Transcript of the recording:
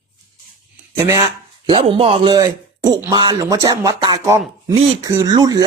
เห็นไหมฮะแล้วผมบอกเลย กุมารหลวงพ่อแช่มวัดตากล้อง นี่คือรุ่น